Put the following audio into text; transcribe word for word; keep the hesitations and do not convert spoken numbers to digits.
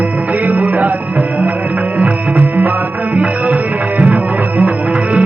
देहुडा चरण वाजवितो वेणू.